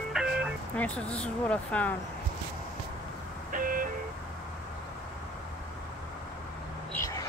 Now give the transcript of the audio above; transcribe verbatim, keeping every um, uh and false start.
Alright, so this is what I found.